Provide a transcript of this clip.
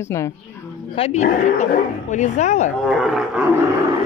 Не знаю. Хабиби, что там, полизала?